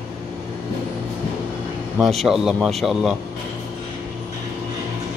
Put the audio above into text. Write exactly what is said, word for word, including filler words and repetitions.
ما شاء الله ما شاء الله.